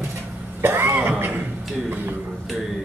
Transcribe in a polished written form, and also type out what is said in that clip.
1, 2, 3.